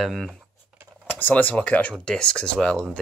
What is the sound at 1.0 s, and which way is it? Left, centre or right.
Computer keyboard, left.